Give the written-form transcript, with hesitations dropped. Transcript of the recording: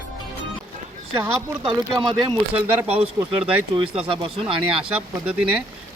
शहापूर तालुक्यामध्ये मुसळधार पाऊस कोसळत आहे 24 तासापासून आणि अशा पद्धतीने.